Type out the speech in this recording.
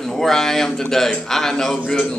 And where I am today, I know good and